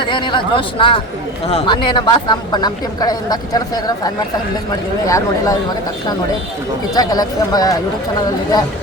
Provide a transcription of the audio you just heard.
ಏನಿಲ್ಲ ಜೋಶ್ನ. ಮೊನ್ನೆ ಏನೋ ಬಾಸ್, ನಮ್ಮ ಟೀಮ್ ಕಡೆಯಿಂದ ಕಿಚ್ಚನ ಸ್ನೇಹಿತರ fan mat release ಮಾಡಿದ್ದೀವಿ. ಯಾರು ನೋಡಿಲ್ಲ, ಇವಾಗ ತಕ್ಷಣ ನೋಡಿ. ಕಿಚ್ಚ ಗ್ಯಾಲಕ್ಸಿ ಎಂಬ ಯೂಟ್ಯೂಬ್ ಚಾನಲ್ ಇದೆ.